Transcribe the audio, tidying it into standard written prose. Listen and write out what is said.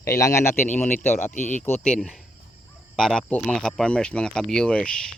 Kailangan natin i-monitor at iikutin para po mga ka-farmers, mga ka-viewers.